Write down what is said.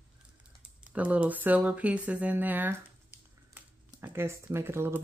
The little silver pieces in there, I guess to make it a little